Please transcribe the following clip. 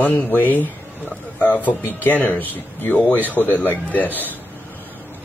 One way, for beginners, you always hold it like this.